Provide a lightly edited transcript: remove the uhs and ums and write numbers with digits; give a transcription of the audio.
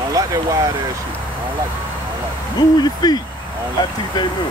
I don't like that wide ass shit. I don't like it. I don't like it. Move your feet. I don't like TJ look.